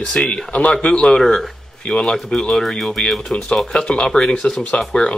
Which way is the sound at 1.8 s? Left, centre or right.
Left.